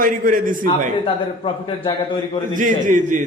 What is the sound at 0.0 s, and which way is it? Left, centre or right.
Speech, right.